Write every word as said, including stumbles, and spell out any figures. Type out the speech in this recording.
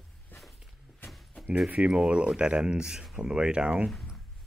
And do a few more little dead ends on the way down.